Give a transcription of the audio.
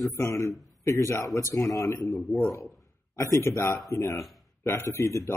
Their phone and figures out what's going on in the world. I think about, do I have to feed the dog?